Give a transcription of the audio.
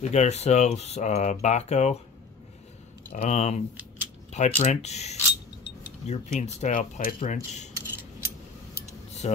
We got ourselves Bahco pipe wrench, European style pipe wrench. It's